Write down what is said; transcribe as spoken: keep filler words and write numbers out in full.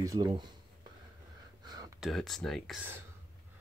These little dirt snakes.